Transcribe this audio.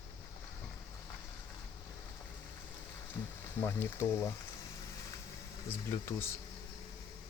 Магнітола з Bluetooth.